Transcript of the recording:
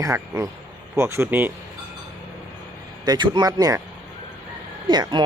หักนี่พวกชุดนี้ แต่ชุดมัดเนี่ย ม